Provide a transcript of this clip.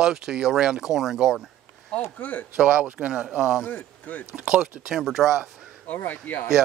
Close to you around the corner in Gardiner. Oh, good. So I was going to, Good, good. Close to Timber Drive. All right, yeah. Yeah.